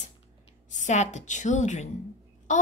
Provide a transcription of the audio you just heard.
Said the children.